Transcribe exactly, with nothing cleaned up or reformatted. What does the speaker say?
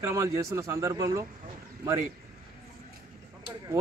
కార్యక్రమాలు చేస్తున్న సందర్భంలో మరి.